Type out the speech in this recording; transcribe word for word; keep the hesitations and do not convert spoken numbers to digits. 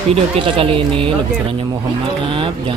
Video kita kali ini. Lebih kurangnya mohon maaf. Jangan